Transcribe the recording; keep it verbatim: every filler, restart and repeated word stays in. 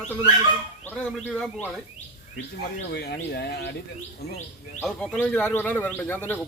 ഉടനെ നമ്മൾ ഇത് ഇടാൻ പോവാണ്. തിരിച്ചു മറിയ അടി അടി ഒന്ന്. അത് പൊക്കണമെങ്കിൽ ആരും ഒരാൾ വരണ്ട, ഞാൻ തന്നെ.